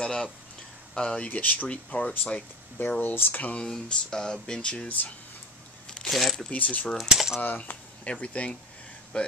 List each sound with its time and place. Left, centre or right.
0.0 s speech: centre
3.0 s speech: left
3.9 s speech: centre
4.8 s speech: left
6.0 s speech: centre
6.5 s speech: left
7.1 s speech: centre
7.4 s speech: left
8.0 s speech: left